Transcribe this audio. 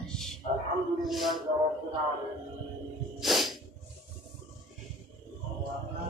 الحمد لله رب العالمين.